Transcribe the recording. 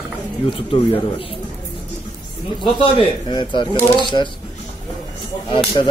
YouTube'da uyarı var. Murat abi. Evet arkadaşlar. Arkada.